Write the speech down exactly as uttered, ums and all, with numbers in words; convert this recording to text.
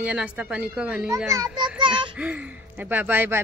नाश्ता पानी को बनी जा। Bye bye bye.